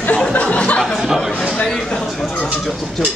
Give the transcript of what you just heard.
好。